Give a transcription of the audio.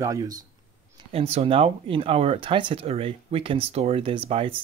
Values. And so now in our tileset array, we can store these bytes